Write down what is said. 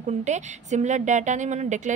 అనుకుంటే సిమిలర్ డేటాని మనం డిక్లేర్.